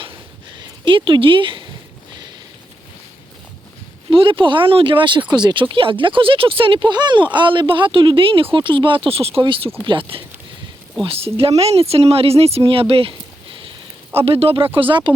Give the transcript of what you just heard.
І тоді буде погано для ваших козичок. Як? Для козичок це не погано, але багато людей не хочуть з багатососковістю купляти. Ось. Для мене це немає різниці, мені аби добра коза.